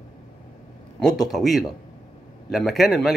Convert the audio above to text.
مدة طويلة لما كان الملك.